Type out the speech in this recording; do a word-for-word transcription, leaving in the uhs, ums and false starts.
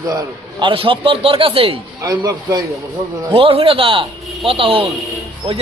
আরে সব তোর তোর কাছেই। আমি মাপ চাই না, সব। ভোর হইরা দা কথা হল। ওই।